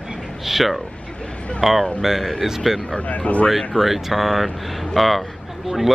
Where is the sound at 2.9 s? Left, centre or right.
Left.